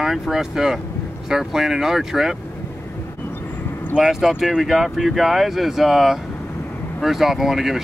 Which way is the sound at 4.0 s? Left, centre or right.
Centre.